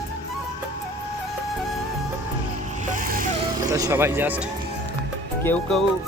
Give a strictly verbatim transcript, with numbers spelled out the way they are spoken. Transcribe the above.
তো সবাই জাস্ট কেউ কেউ।